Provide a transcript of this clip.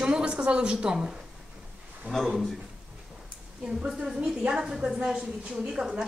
Чому ви сказали в Житомир? Вона родом звідти. Ні, ну просто розумієте, я, наприклад, знаю, що від чоловіка вона.